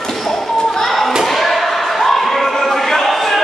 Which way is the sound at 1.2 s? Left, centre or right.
Centre.